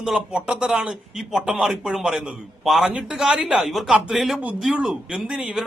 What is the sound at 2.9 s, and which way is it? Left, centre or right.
Speech, right.